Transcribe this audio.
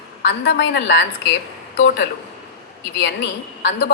అందమైన ల్యాండ్స్కేప్, తోటలు, ఇవి అన్నీ అందుబాటులో.